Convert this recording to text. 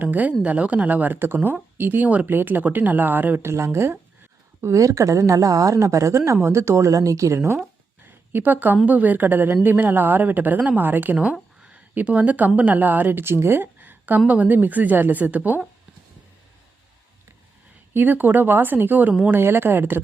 இந்த அளவுக்கு நல்லா வறுத்துக்கணும். இதையும் ஒரு பிளேட்டில் கொட்டி நல்லா ஆற விட்டுடலாங்க. வேர்க்கடலை நல்லா ஆறின பிறகு நம்ம வந்து தோலெல்லாம் நீக்கிடணும். இப்போ கம்பு வேர்க்கடலை ரெண்டையுமே நல்லா ஆற விட்ட பிறகு நம்ம அரைக்கணும். இப்போ வந்து கம்பு நல்லா ஆறிடுச்சிங்க. கம்பை வந்து மிக்சி ஜாரில் சேர்த்துப்போம். இது கூட வாசனைக்கு ஒரு 3 ஏலக்காய் எடுத்துருக்கேன்.